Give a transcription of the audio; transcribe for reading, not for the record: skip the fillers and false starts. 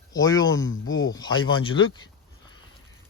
Koyun, bu hayvancılık.